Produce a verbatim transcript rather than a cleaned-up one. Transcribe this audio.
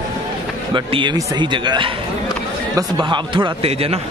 But ये भी सही जगह है, बस बहाव थोड़ा तेज है ना।